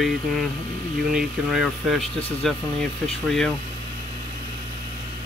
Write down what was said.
Breeding unique and rare fish, this is definitely a fish for you.